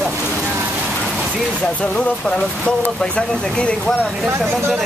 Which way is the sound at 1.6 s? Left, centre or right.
Left.